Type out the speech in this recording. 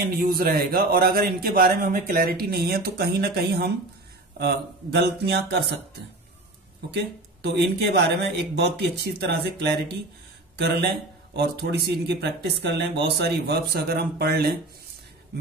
Use रहेगा। और अगर इनके बारे में हमें क्लैरिटी नहीं है तो कहीं ना कहीं हम गलतियां कर सकते हैं। ओके, तो इनके बारे में एक बहुत ही अच्छी तरह से क्लैरिटी कर लें और थोड़ी सी इनकी प्रैक्टिस कर लें। बहुत सारी वर्ब्स अगर हम पढ़ लें।